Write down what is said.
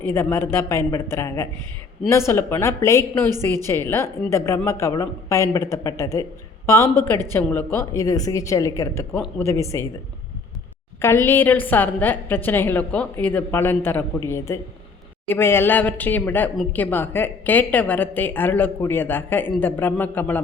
இதை மருந்தாக பயன்படுத்துகிறாங்க. இன்னும் சொல்லப்போனால் பிளேக் நோய் சிகிச்சையில் இந்த பிரம்ம கமலம் பயன்படுத்தப்பட்டது. பாம்பு கடித்தவங்களுக்கும் இது சிகிச்சை அளிக்கிறதுக்கும் உதவி செய்யுது. கல்லீரல் சார்ந்த பிரச்சனைகளுக்கும் இது பலன் தரக்கூடியது. இவை எல்லாவற்றையும் விட முக்கியமாக கேட்ட வரத்தை அருளக்கூடியதாக இந்த பிரம்ம கமலம்.